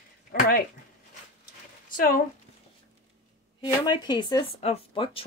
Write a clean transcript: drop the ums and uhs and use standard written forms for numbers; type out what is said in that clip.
All right. So here are my pieces of bok choy.